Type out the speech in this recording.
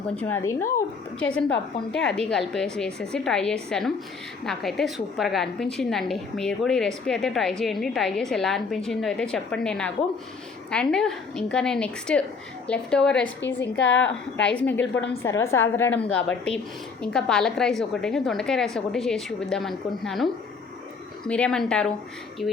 కొంచెం అది చేసిన పప్పు ఉంటే అది కలిపేసి వేసేసి ట్రై చేస్తాను. నాకైతే సూపర్గా అనిపించిందండి. మీరు కూడా ఈ రెసిపీ అయితే ట్రై చేయండి. ట్రై చేసి ఎలా అనిపించిందో అయితే చెప్పండి నాకు. అండ్ ఇంకా నేను next left over recipes, ఇంకా రైస్ మిగిలిపోవడం సర్వసాధారణం కాబట్టి ఇంకా పాలక్ రైస్ ఒకటి, దొండకాయ రైస్ ఒకటి చేసి చూపిద్దాం అనుకుంటున్నాను. మీరేమంటారు? ఈ